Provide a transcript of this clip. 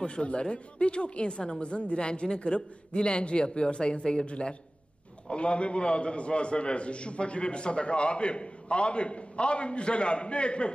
Koşulları birçok insanımızın direncini kırıp dilenci yapıyor sayın seyirciler. Allah ne muradınız varsa versin. Şu fakire bir sadaka abim, abim, abim güzel abim. Bir ekmek.